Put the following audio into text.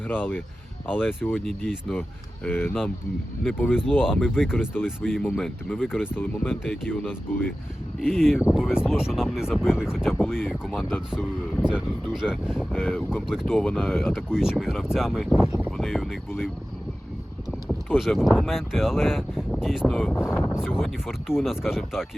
Грали, але сьогодні дійсно нам не повезло, а ми використали свої моменти. Ми використали моменти, які у нас були. І повезло, що нам не забили, хоча були команда це дуже укомплектована атакуючими гравцями. У них були теж моменти, але дійсно сьогодні фортуна, скажімо так.